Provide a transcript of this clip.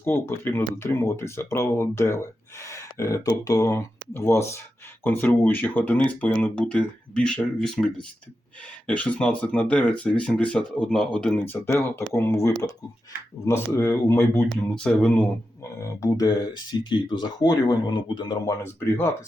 Потрібно дотримуватися правила Деле. Тобто у вас консервуючих одиниць повинно бути більше 80. 16 на 9 – це 81 одиниця Дела в такому випадку. У нас у майбутньому це вино буде стійке до захворювань, воно буде нормально зберігатися.